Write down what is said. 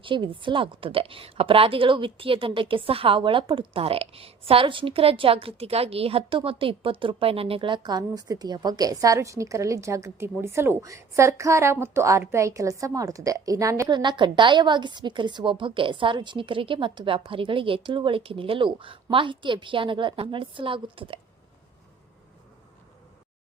ವಿಧಿಸಲಾಗುತ್ತದೆ. ಅಪರಾಧಿಗಳು ವಿತ್ತೀಯ ದಂಡಕ್ಕೆ ಸಹ ಒಳಪಡುತ್ತಾರೆ. ಸಾರ್ವಜನಿಕರ ಜಾಗೃತಿಗಾಗಿ 10 ಮತ್ತು 20 ರೂಪಾಯಿ ನಾಣ್ಯಗಳ ಕಾನೂನು ಸ್ಥಿತಿಯ ಬಗ್ಗೆ ಸಾರ್ವಜನಿಕರಲ್ಲಿ ಜಾಗೃತಿ ಮೂಡಿಸಲು ಸರ್ಕಾರ ಮತ್ತು ಆರ್ಬಿಐ ಕೆಲಸ ಮಾಡುತ್ತದೆ. ಈ ನಾಣ್ಯಗಳನ್ನು ಕಡ್ಡಾಯವಾಗಿ ಸ್ವೀಕರಿಸುವ ಬಗ್ಗೆ ಸಾರ್ವಜನಿಕರಿಗೆ ಮತ್ತು ವ್ಯಾಪಾರಿಗಳಿಗೆ ತಿಳುವಳಿಕೆ ನೀಡಲು ಮಾಹಿತಿ ಅಭಿಯಾನಗಳನ್ನು ನಡೆಸಲಾಗುತ್ತದೆ.